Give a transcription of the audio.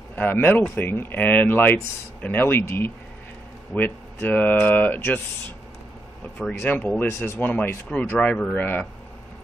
metal thing and lights an LED with just, for example, this is one of my screwdriver.